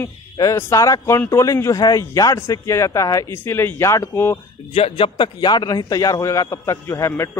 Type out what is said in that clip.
सारा कंट्रोलिंग जो है यार्ड से किया जाता है, इसीलिए यार्ड को जब तक यार्ड नहीं तैयार होएगा तब तक जो है मेट्रो।